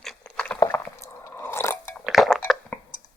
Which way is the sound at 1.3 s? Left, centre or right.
Left.